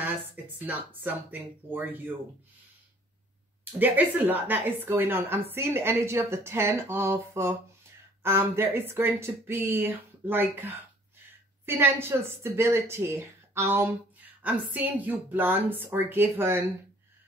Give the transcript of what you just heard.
It's not something for you. There is a lot that is going on. I'm seeing the energy of the 10 of, there is going to be like financial stability. I'm seeing you blondes are given.